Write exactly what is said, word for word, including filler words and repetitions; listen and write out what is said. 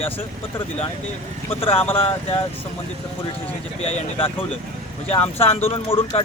असं पत्र दिलं आणि ते पत्र आम्हाला त्या संबंधित पोलीस स्टेशनचे पी I यांनी दाखवलं. म्हणजे आमचं आंदोलन मोडून काढ.